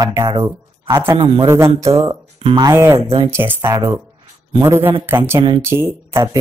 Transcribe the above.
పడ్డాడు. అతను మురుగన్తో మాయా యుద్ధం చేస్తాడు. మురుగన్ కంచె నుంచి.